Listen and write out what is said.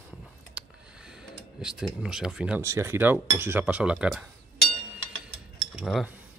Este, no sé al final si ha girado o si se ha pasado la cara. Pues nada.